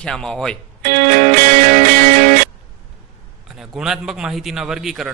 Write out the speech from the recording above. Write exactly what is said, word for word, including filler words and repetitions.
સંખ્યામાં હોય. અને ગુણાત્મક માહિતીના વર્ગીકરણ.